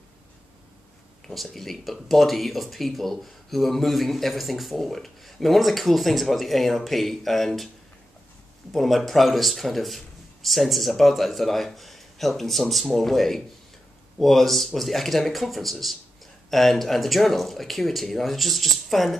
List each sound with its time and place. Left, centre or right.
1.2 s speech: centre
8.7 s speech: centre